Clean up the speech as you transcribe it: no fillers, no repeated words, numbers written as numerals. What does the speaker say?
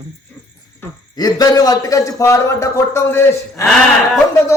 ఇద్దరిని పట్టుకొచ్చి పాడుపడ్డ కొట్టం చేసి కొండ.